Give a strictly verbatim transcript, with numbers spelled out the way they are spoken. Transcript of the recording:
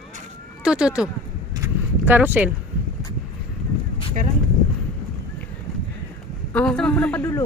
To, to, to. Carousel. Karon. Oh. Asa man po na padulong?